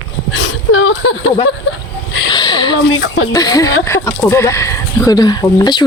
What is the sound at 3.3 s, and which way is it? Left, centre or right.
Speech, left.